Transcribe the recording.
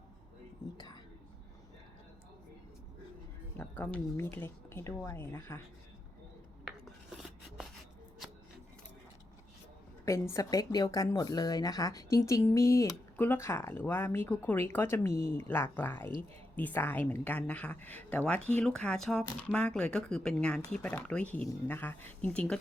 นี่ค่ะ แล้วก็มีมีดเล็กให้ด้วยนะคะ เป็นสเปคเดียวกันหมดเลยนะคะ จริงๆมีดกุลขาหรือว่ามีดคุคุริก็จะมีหลากหลายดีไซน์เหมือนกันนะคะ แต่ว่าที่ลูกค้าชอบมากเลยก็คือเป็นงานที่ประดับด้วยหินนะคะ จริงๆก็